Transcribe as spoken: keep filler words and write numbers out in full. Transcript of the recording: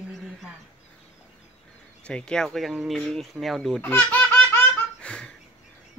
ดีๆค่ะ ใส่แก้วก็ยังมีแนวดูดอีก